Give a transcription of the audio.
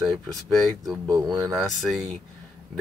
Their perspective, but when I see